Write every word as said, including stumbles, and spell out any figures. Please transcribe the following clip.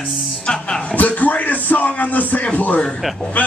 The greatest song on the sampler.